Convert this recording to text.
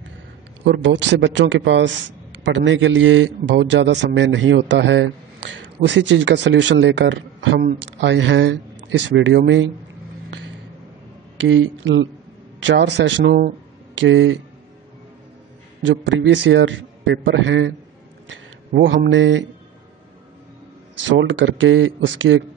और बहुत से बच्चों के पास पढ़ने के लिए बहुत ज़्यादा समय नहीं होता है। उसी चीज़ का सलूशन लेकर हम आए हैं इस वीडियो में कि 4 सेशनों के जो previous year paper हैं वो हमने सोल्व करके उसकी एक